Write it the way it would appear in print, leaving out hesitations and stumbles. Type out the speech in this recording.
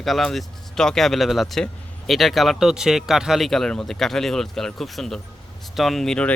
Colour আমাদের স্টকে available আছে। এটার কালারটা হচ্ছে কাঠালি কালারের মধ্যে, কাঠালি হলুদ কালার, খুব সুন্দর স্টোন মিররের।